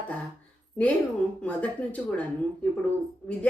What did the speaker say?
నేను మొదటి నుంచి కూడాను ఇప్పుడు విద్యా.